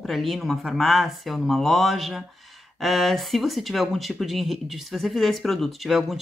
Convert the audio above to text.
Ali numa farmácia ou numa loja. Se você tiver algum tipo de, se você fizer esse produto, tiver algum